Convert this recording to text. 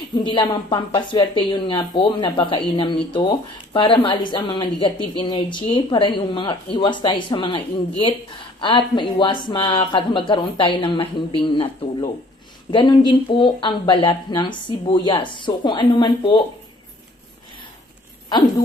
Hindi lamang pampaswerte, yun nga po, napakainam nito para maalis ang mga negative energy, para yung mga iwas tayo sa mga inggit at maiwas magkaroon tayo ng mahimbing na tulog. Ganon din po ang balat ng sibuyas. So kung ano man po ang